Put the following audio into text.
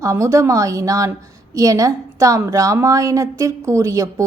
அமுதமாயினான் எனத் தாம் இராமாயணத்திற் கூறிய.